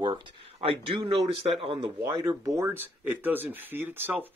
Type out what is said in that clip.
Worked. I do notice that on the wider boards, it doesn't feed itself.